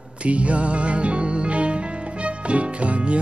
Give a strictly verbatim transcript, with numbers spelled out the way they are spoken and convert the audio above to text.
Tial, mi caña.